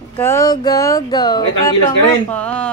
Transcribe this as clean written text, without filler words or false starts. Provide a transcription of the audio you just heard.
Go, go, go. Bakit ang gilas ka rin?